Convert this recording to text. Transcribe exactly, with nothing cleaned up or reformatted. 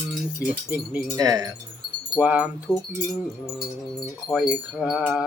จิตนิ่ง เออ ๆ ความทุกข์ยิ่งค่อยคลา